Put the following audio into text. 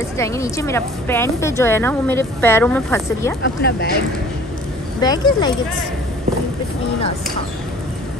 जाएंगे नीचे। मेरा पैंट जो है ना वो मेरे पैरों में फंस रही है। अपना bag is like it's between us. हाँ।